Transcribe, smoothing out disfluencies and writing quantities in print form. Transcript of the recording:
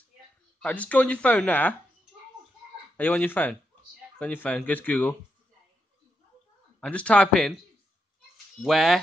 Right, just go on your phone now. Are you on your phone? Go on your phone, go to Google. And just type in, where